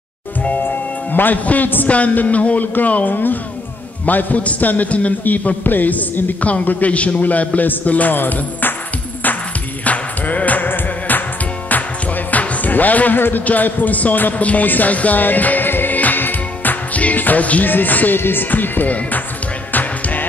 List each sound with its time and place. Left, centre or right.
0.6 s a man's voice: left
9.8 s music: left
13.2 s a man's voice: left
19.7 s music: left